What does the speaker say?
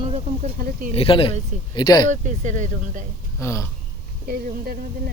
রকম করে খালি টিন এখানে? রয়েছে। এটাই? ওই পিসের ওই রুমটায়। হ্যাঁ। এই রুমটার মধ্যে না।